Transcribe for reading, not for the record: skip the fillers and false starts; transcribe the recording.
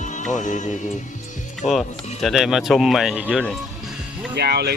โอ้ดีดีดีโอ้จะได้มาชมใหม่อีกเยอะเลย ยาวเลย